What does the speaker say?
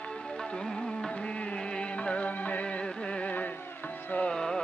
तुम भी न मेरे साथ।